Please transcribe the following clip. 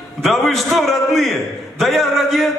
Да вы что, родные? Да я ради